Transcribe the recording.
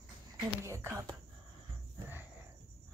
Let me get a cup.